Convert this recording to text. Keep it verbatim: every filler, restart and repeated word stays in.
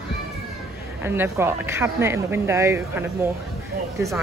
And they've got a cabinet in the window, kind of more design.